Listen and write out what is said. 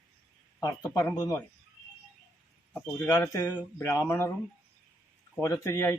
അർത്തപ്പറമ്പ് എന്ന് പറയും. അപ്പോൾ ഒരു കാലത്ത് ബ്രാഹ്മണരും കോലത്തിരിയായി.